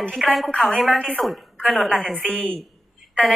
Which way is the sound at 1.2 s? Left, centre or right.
Centre.